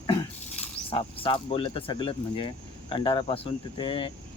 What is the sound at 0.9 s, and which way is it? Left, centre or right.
Speech, centre.